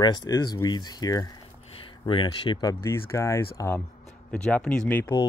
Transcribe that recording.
Rest is weeds here. We're gonna shape up these guys. The Japanese maple.